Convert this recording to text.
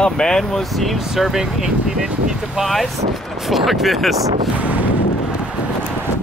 A man was seen serving 18-inch pizza pies. Fuck this.